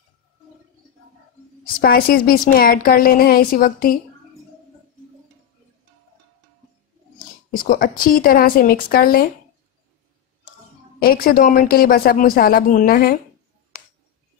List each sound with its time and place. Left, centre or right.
1.8 s a woman's voice: left
7.5 s a woman's voice: left
11.0 s a woman's voice: left